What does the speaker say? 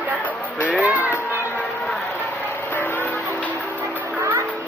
Sí.